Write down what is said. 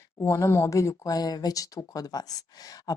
u onom obilju koje je već tu kod vas. A